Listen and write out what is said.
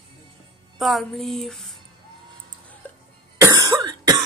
Palm leaf.